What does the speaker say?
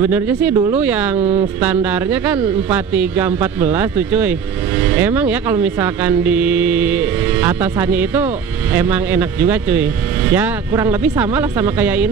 Sebenarnya sih dulu yang standarnya kan 4314 tuh cuy. Emang ya kalau misalkan di atasannya itu emang enak juga cuy. Ya kurang lebih sama lah sama kayak ini.